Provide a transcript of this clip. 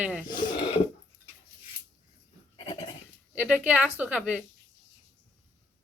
হ্যাঁ, এটা কে আস্ত খাবে?